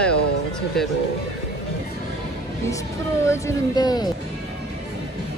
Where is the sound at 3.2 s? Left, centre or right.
Centre.